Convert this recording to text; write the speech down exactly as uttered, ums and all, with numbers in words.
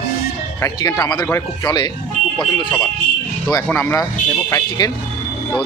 Fried চিকেনটা আমাদের ঘরে খুব চলে, খুব পছন্দ সবার। তো এখন আমরা নেব ফ্রাইড চিকেন। তো।